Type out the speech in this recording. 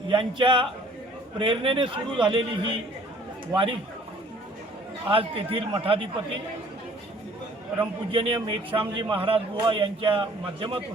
यांच्या प्रेरणेने सुरू झालेली ही वारी आज तेथील मठाधिपती परमपूजनीय मेघश्यामजी महाराज बुवा यांच्या माध्यमातून.